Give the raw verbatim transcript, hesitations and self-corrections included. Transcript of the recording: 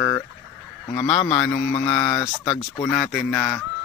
Mga mama nung mga stags po natin na.